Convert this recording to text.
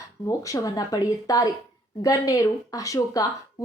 ಮೋಕ್ಷವನ್ನ ಪಡೆಯುತ್ತಾರೆ. ಗನ್ನೇರು, ಅಶೋಕ.